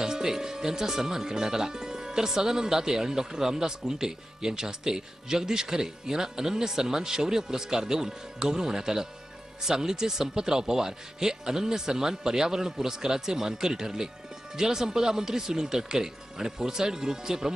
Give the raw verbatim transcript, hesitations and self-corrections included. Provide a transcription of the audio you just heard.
हस्ते त्यांचा सन्मान करण्यात आला. तर सदानंद दाते आणि डॉक्टर रामदास कुंटे यांच्या हस्ते जगदीश खरे यांना अनन्य सन्मान शौर्य पुरस्कार देऊन गौरवण्यात आलं. सांगलीचे संपतराव पवार हे अनन्य सन्मान पर्यावरण पुरस्काराचे मानकरी ठरले. जलसंपदा मंत्री सुनील तटकरे आणि फोरसाईट ग्रुपचे प्रमुख.